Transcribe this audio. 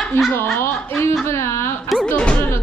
Ibo, ibo bilan astag'firulloh.